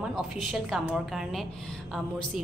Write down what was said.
Official কামৰ কাৰণে মোৰ।